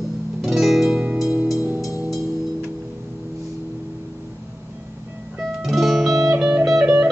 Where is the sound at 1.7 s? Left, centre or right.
Left.